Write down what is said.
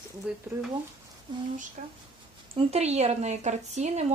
Вытру его немножко. Интерьерные картины.